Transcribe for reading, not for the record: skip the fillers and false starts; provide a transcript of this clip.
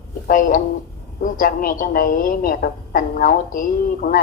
สิไปอันนี้จากแม่จังไดแม่ก็อันเหงาติพวกนาย